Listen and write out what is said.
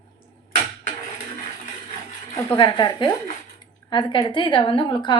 உப்பு கரெக்டாக இருக்குது. அதுக்கடுத்து இதை வந்து உங்களுக்கு.